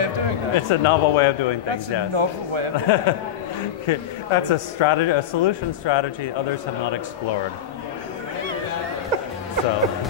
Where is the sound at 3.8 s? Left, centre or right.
Left.